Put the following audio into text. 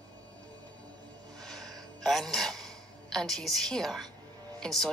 And? And he's here, in